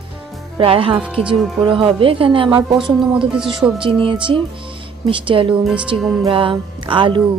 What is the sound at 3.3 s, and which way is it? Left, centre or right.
Speech, centre.